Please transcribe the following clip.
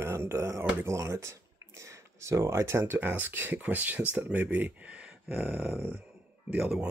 And article on it. So I tend to ask questions that maybe the other one.